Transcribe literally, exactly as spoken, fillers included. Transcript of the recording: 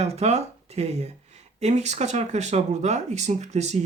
Delta T'ye. M X kaç arkadaşlar burada? X'in kütlesi.